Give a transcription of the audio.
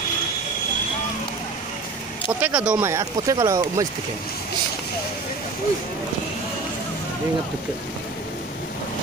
Pote ka domai, ak pote kala maj tike. Ingat tike.